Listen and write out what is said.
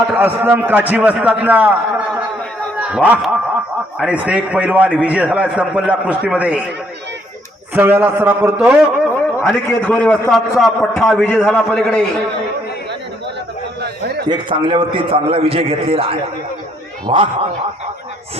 असलम काची वस्ताद ना. वाह. आणि शेख पैलवान विजय झाला संपल्ला कुस्तीमध्ये. सव्याला सराव करतो अनिकेत गोरे वस्तादचा पठ्ठा विजय झाला पलीकडे. एक चांगल्यावरती चांगला विजय घेतलेला आहे. वाह.